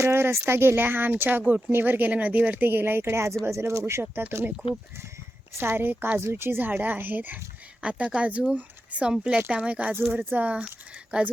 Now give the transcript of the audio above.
सरळ रस्ता गेला, हा आमच्या गोठणीवर गेला, नदीवरती गेला. इकडे आजूबाजूला बघू शकता तुम्ही, खूप सारे काजूची झाडं आहेत. आता काजू संपले, त्यामुळे काजू.